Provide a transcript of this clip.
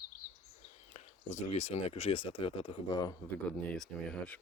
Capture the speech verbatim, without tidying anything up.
Z drugiej strony, jak już jest ta Toyota, to chyba wygodniej jest nią jechać.